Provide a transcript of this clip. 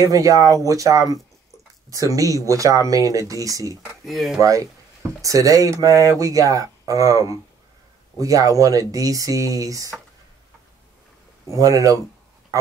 Giving y'all what y'all, to me, what y'all mean to DC. Yeah. Right? Today, man, we got one of DC's, one of the, I